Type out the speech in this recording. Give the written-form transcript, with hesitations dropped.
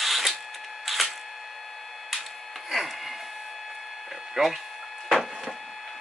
There we go.